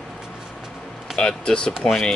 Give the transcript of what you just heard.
A disappointing.